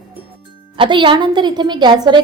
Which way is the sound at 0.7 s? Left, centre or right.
Right.